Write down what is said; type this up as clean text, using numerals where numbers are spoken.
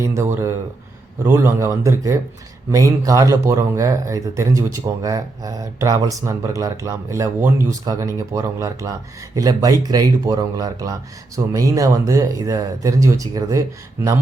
இந்த ஒரு ரூல் அங்கே வந்திருக்கு. மெயின் காரில் போகிறவங்க இது தெரிஞ்சு வச்சுக்கோங்க. ட்ராவல்ஸ் நண்பர்களாக இருக்கலாம், இல்லை ஓன் யூஸ்க்காக நீங்கள் போகிறவங்களா இருக்கலாம், இல்லை பைக் ரைடு போகிறவங்களா இருக்கலாம். ஸோ மெயினாக வந்து இதை தெரிஞ்சு வச்சுக்கிறது.